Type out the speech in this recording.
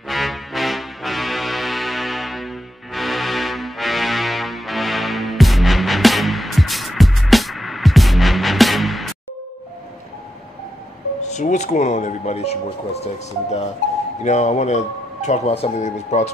So what's going on, everybody? It's your boy Questex, and you know, I want to talk about something that was brought to